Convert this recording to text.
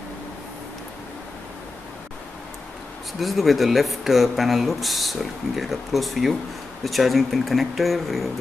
So this is the way the left panel looks. So let me get it up close for you. The charging pin connector, you have the